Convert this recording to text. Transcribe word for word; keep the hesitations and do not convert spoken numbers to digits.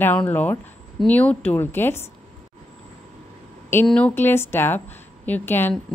Download new toolkits. In Nucleus tab, you can